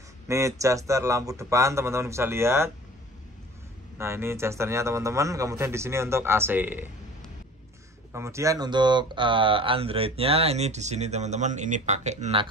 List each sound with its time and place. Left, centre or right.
0.3 s a man's voice: centre
4.0 s a man's voice: centre
8.1 s speech: centre